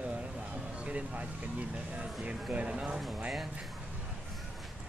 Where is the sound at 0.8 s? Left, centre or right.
Centre.